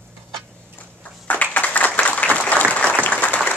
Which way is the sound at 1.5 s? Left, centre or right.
Left.